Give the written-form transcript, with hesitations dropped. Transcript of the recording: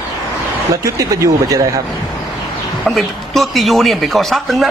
แล้วจุดตี้เปิ้นอยู่เป๋นจะใดครับ มันเป๋นจุดตี้อยู่นี่เป๋นก่อสักตึงนั้